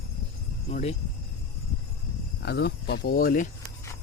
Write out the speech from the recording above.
ನೋಡಿ, ಅದು ಪಾಪ ಹೋಗಲಿ.